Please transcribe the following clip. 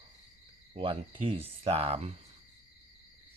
วันที่ 3